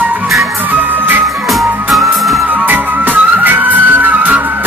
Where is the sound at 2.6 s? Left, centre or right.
Right.